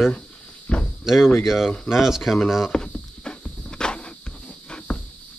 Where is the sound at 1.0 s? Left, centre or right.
Centre.